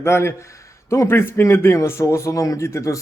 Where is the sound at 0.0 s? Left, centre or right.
Left.